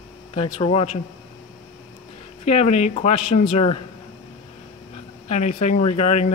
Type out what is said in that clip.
Thanks for watching. If you have any questions or anything regarding